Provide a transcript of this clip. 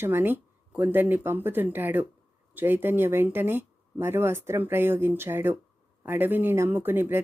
అని కొందరిని పంపుతుంటాడు. చైతన్య వెంటనే మరో అస్త్రం ప్రయోగించాడు. అడవిని నమ్ముకుని.